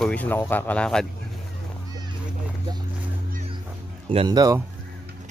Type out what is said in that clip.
Pawisan ako kakalakad. Ganda oh.